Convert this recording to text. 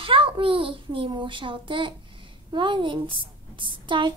Help me, Nemo shouted. Marlin started.